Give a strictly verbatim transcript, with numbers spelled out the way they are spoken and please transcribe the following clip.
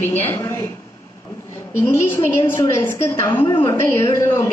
English medium ஸ்டூடெண்ட்ஸ்க்கு தமிழ் மட்டும் எழுதணும்.